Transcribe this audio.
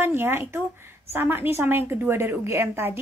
Itu sama nih sama yang kedua dari UGM tadi.